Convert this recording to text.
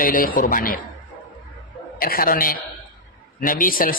অইলো ই কুরবানির। এর কারণে নবী সাল্লাল্লাহু